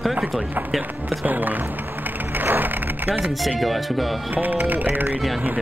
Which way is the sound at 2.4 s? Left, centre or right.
Right.